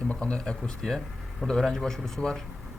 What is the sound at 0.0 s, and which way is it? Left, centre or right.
A man's voice, centre.